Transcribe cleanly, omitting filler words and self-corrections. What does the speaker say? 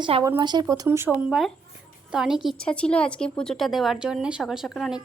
শ্রাবণ মাসের প্রথম সোমবার, তো অনেক ইচ্ছা ছিল আজকে পুজোটা দেওয়ার জন্যে। সকাল সকাল অনেক।